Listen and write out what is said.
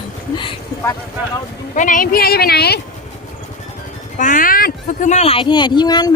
ไปไหนพี่นายจะไปไหน ป้าดก็คือมาหลายแท่ที่งาน